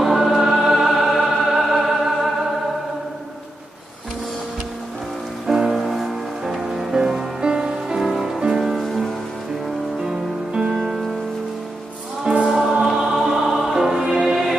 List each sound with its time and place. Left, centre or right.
0.0 s music: centre
5.5 s music: centre
8.8 s rain on surface: centre
10.0 s music: centre
10.7 s music: centre
12.4 s music: centre